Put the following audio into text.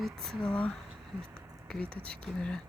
Відцвіла, квіточки вже.